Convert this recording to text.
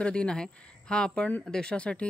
दिन आहे हा आपण देशासाठी.